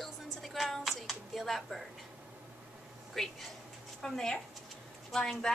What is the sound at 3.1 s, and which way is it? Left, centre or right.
A woman's voice, centre.